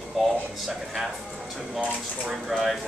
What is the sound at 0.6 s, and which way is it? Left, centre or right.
Speech, centre.